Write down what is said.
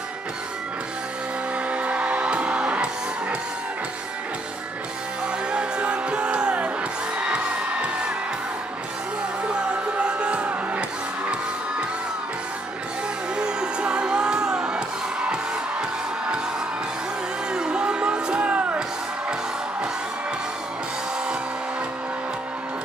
Are you Taipei? Come on, come on, come on now! I want to hear you, Taiwan! I want to hear you one more time!